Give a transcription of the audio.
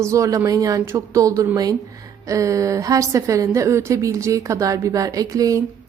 Zorlamayın, yani çok doldurmayın. Her seferinde öğütebileceği kadar biber ekleyin.